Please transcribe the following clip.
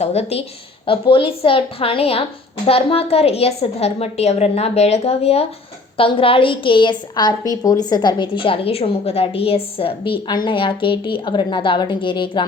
Savadatti police ಠಾಣೆಯ ಧರ್ಮಾಕರ್ S Dharmatti ಅವರನ್ನು ಬೆಳಗಾವಿಯ ಕಂಗ್ರಾಳಿ ಕೆಎಸ್ಆರ್ಪಿ ಪೊಲೀಸ್ ತರಬೇತಿ ಶಾಲೆಗೆ, ಶಿವಮೊಗ್ಗದ ಡಿಎಸ್ಬಿ ಅಣ್ಣಯ್ಯ ಕೆಟಿ ಅವರನ್ನು ದಾವಣಗೆರೆ ಗ್ರಾಮ.